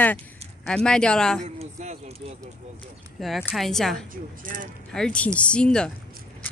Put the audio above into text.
哎，卖掉了。来看一下，还是挺新的。